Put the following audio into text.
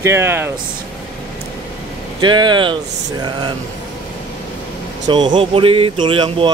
Cheers! Cheers! Yan. So hopefully tuloy ang buhay.